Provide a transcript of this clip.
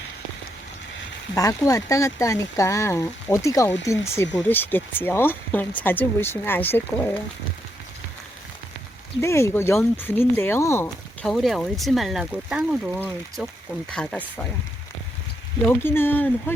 마구 왔다 갔다 하니까 어디가 어딘지 모르시겠지요? 자주 보시면 아실 거예요. 네, 이거 연분인데요. 겨울에 얼지 말라고 땅으로 조금 박았어요. 여기는